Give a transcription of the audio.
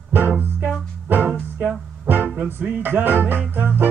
Ska, ska, from sweet Jamaica.